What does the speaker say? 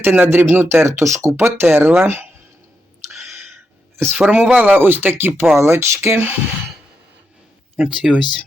На дрібну тертушку потерла, сформувала ось такі палочки. Оці ось.